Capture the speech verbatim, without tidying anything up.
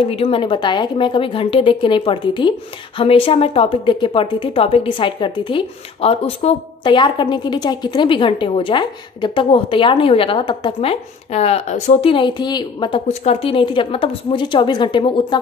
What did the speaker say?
Video में मैंने बताया कि मैं कभी घंटे देख के नहीं पढ़ती थी, हमेशा मैं टॉपिक देख के पढ़ती थी, टॉपिक डिसाइड करती थी और उसको तैयार करने के लिए चाहे कितने भी घंटे हो जाए, जब तक वो तैयार नहीं हो जाता था तब तक मैं आ, सोती नहीं थी, मतलब कुछ करती नहीं थी। जब मतलब मुझे चौबीस घंटे में उतना।